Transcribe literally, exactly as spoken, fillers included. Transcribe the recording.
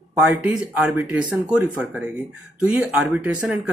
Parties arbitration को refer करेगी। तो ये आर्बिट्रेशन एंड।